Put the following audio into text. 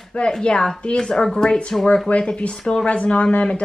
But yeah, these are great to work with. If you spill resin on them, it